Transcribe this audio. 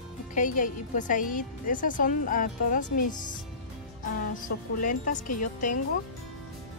Ok, y pues ahí esas son todas mis suculentas que yo tengo.